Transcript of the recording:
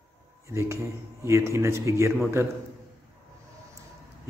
ये देखें, ये 3 HP gear motor.